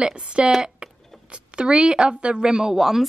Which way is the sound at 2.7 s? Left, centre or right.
Centre.